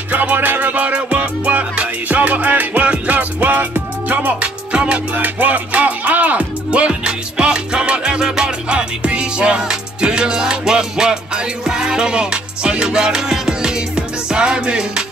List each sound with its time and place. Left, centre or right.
0.1 s music: right
5.1 s speech: right